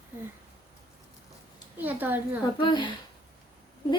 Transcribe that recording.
ഞാൻ തുറന്ന് അപ്പോൾ ഇത്.